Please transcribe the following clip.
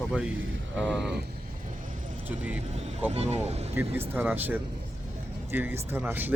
সবাই যদি কখনো কিরগিজস্তান আসেন, কিরগিজস্তান আসলে।